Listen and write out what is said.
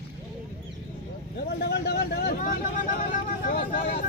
Double, double, double, double.